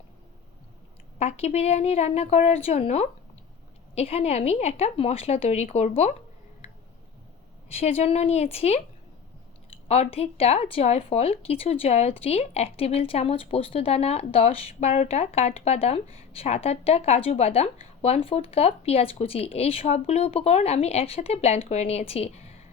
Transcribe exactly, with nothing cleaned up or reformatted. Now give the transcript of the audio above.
পাক্কি বিরিয়ানি রান্না করার জন্য এখানে আমি একটা মশলা তৈরি করব। সেজন্য নিয়েছি অর্ধেকটা জয়ফল, কিছু জয়ত্রী, এক টেবিল চামচ পোস্তদানা, দশ বারোটা কাঠবাদাম, সাত আটটা কাজু বাদাম, one fourth cup পেঁয়াজ কুচি। এই সবগুলো উপকরণ আমি একসাথে ব্লেন্ড করে নিয়েছি।